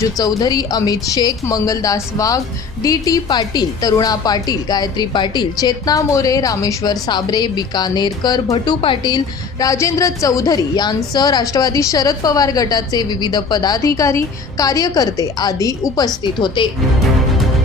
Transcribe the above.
Chaudhari, Amit Shaikh, Mangaldas Wagh, DT Patil, Taruna Patil, Gayatri Patil, Chetana More, Rameshwar Sabre, Bikanerkar, Bhatu Patil, Rajendra Chaudhari यांसह राष्ट्रवादी शरद पवार गटाचे विविध पदाधिकारी, कार्यकर्ते आदी उपस्थित होते.